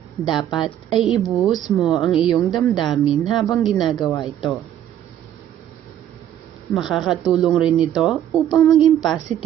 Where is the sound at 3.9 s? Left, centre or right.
Centre.